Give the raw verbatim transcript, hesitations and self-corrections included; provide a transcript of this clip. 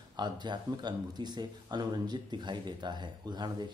आध्यात्मिक अनुभूति से अनुरंजित दिखाई देता है। उदाहरण देखिए।